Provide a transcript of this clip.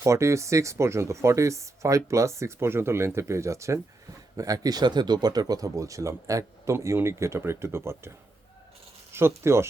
46 পর্যন্ত, 45+6 পর্যন্ত লেন্থে পেয়ে যাচ্ছেন। একই সাথে দোপাট্টার কথা বলছিলাম, একদম ইউনিক গেটআপের একটি দোপাট্টা, সত্যি।